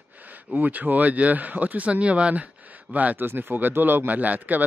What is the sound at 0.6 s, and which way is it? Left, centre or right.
Speech, right.